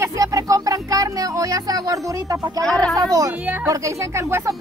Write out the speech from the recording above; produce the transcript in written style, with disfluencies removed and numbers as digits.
Siempre compran carne o ya sea gordurita para que agarre sabor. Porque dicen que el hueso.